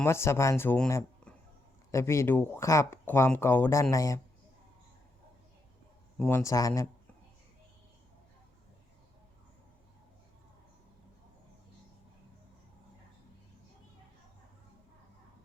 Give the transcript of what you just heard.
วัดสะพานสูงนะครับ แล้วพี่ดูคราบความเก่าด้านในครับ มวลสารครับ